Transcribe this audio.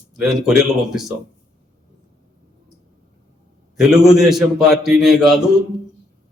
లేదంటే కొరియర్లో పంపిస్తాం. తెలుగుదేశం పార్టీనే కాదు.